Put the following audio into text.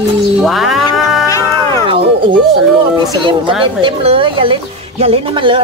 ว้าว โอ้โห slow slow มากเลย เต็มเลยอย่าเล่นอย่าเล่นให้มันเลอะ